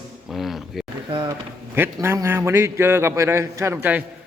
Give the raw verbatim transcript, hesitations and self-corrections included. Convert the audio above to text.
มาโอเค ครับ เพชรน้ำงามวันนี้เจอกับอะไรชาติน้ำใจ